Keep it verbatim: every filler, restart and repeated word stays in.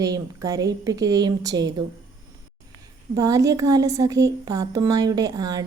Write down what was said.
കരയിപ്പിക്കുകയും ചെയ്തു. ബാല്യകാലസഖി പാത്തുമ്മയുടെ ആട്.